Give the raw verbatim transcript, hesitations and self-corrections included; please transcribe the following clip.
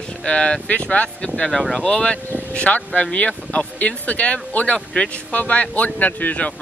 Äh, viel Spaß, gebt einen Daumen nach oben. Schaut bei mir auf Instagram und auf Twitch vorbei und natürlich auf